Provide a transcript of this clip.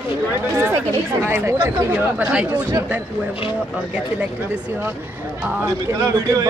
I vote every year, but I just hope that whoever gets elected this year can look at.